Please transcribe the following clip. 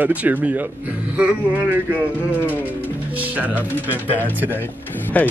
To cheer me up. I want to go home. Shut up, you've been bad today. Hey.